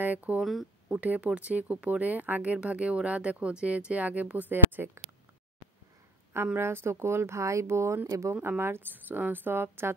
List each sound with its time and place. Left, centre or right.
0.0 s speech: right
0.4 s speech: centre
0.9 s speech: right
6.3 s speech: right
8.4 s a woman's voice: right